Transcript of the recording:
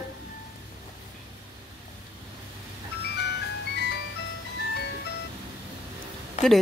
Cứ để.